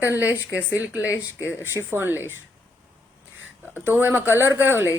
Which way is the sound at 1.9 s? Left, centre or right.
Right.